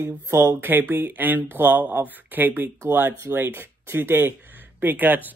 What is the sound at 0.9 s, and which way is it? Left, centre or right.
Speech, right.